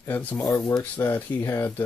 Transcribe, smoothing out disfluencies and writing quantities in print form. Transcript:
And some artworks that he had